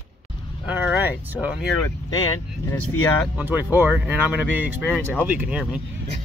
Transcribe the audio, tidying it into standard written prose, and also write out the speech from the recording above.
All right, so I'm here with Dan and his Fiat 124, and I'm going to be experiencing, hopefully you can hear me.